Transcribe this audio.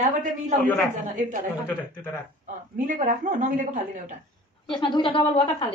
यहाँबाट मिलाउनु एकजना एउटालाई। त्यो त राख। मिलेको राख्नु, नमिलेको फालिदिनु एउटा। यसमा दुईटा डबल भएको फालिदिनु।